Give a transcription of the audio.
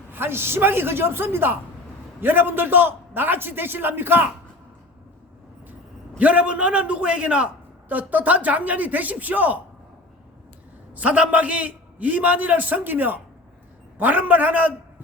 한심하기 그지없습니다. 여러분들도 나같이 되실랍니까? 여러분 어느 누구에게나 떳떳한 장년이 되십시오. 사단마귀 이만희를 섬기며 바른말 하는